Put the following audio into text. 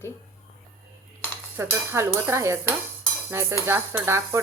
सतत हलवत राहायचं, नाहीतर जास्त डाग पड.